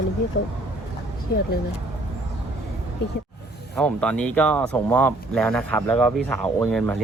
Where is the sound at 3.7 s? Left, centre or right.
Centre.